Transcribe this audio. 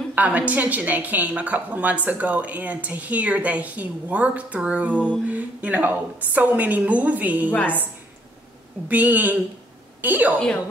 Attention that came a couple of months ago, and to hear that he worked through, you know, so many movies being ill.